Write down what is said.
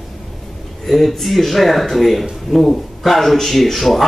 Ці жертви, ну, кажучи, що